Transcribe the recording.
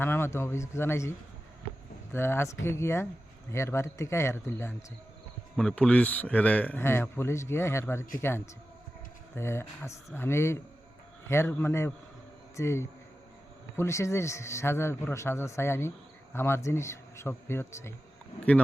থানার মাধ্যমে অভিযোগ জানাইছি। তা আজকে গিয়া হের বাড়ির থেকে হের তুলে আনছে। মানে পুলিশ হেরে? হ্যাঁ, পুলিশ গিয়া হের বাড়ির থেকে আনছে। তো আমি হের মানে যে পুলিশের যে সাজা, পুরো সাজা চাই আমি, আমার জিনিস সব ফেরত চাই। কি নাম?